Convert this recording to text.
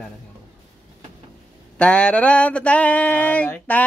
แต่แต่แต่